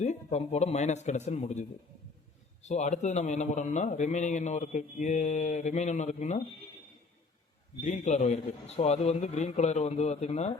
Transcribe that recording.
பம்போட minus connection முடிஞ்சுது. So அடுத்தது நம்ம என்ன பண்ணணும்னா, ரிமைனிங் என்ன இருக்குது, ரிமைன் என்ன இருக்குன்னா green colour wire இருக்குது. ஸோ அது வந்து க்ரீன் கலர் வந்து பார்த்திங்கன்னா